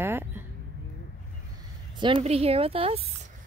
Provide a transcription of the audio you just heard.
Is there anybody here with us?